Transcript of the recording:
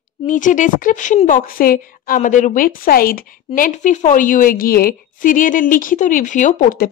নিচে ডেসক্রিপশন বক্সে আমাদের ওয়েবসাইট নেটভি ফর you এ গিয়ে সিরিয়ালের লিখিত রিভিউ পড়তে।